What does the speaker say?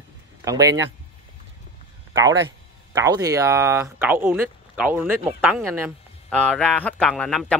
Cần ben nha. Cẩu đây. Cẩu thì cẩu Unit 1 tấn nha anh em. Ra hết cần là 500.